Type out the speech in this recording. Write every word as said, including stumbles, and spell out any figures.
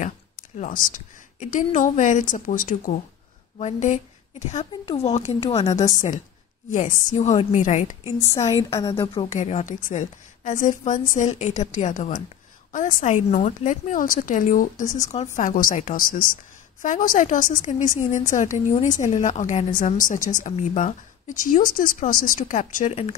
Lost. It didn't know where it's supposed to go. One day, it happened to walk into another cell. Yes, you heard me right, inside another prokaryotic cell, as if one cell ate up the other one. On a side note, let me also tell you this is called phagocytosis. Phagocytosis can be seen in certain unicellular organisms such as amoeba, which use this process to capture and